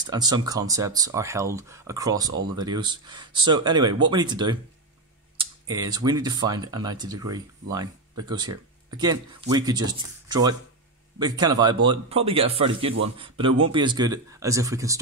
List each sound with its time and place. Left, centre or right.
0.0 s speech: centre